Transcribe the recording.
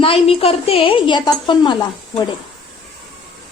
नाही, मी करते, येतात पण मला वडे.